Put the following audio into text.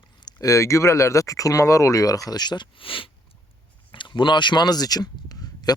gübrelerde tutulmalar oluyor arkadaşlar. Bunu aşmanız için.